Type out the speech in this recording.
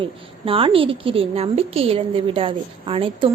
நான் இருக்கிறேன், நம்பிக்கை இழந்து விடாதே. அனைத்தும்.